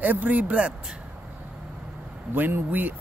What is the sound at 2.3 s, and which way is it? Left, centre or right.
Speech, right.